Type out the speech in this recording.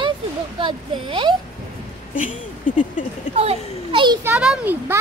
Su boca. Ahí estaba mi.